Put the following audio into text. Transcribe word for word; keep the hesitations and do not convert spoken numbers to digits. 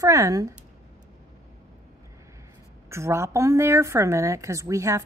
Friend. Drop them there for a minute because we have